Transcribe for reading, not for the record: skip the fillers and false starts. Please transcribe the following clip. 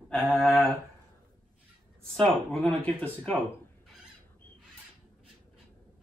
So we're going to give this a go.